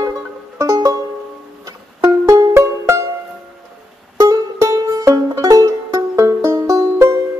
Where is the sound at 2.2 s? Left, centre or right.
Right.